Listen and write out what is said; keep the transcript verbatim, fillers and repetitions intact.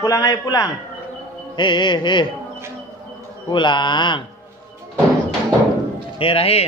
Pulang, ayo pulang. Hei, hei, hei. Pulang. Hei, Rahim.